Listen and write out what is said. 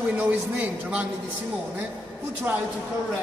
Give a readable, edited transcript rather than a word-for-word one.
We know his name, Giovanni di Simone, who tried to correct.